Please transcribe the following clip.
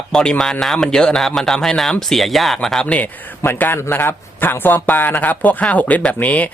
ปริมาณน้ำมันเยอะนะครับ มันทำให้น้ำเสียยากนะครับนี่เหมือนกันนะครับถังฟอร์มปลานะครับ พวก 5-6 ลิตรแบบนี้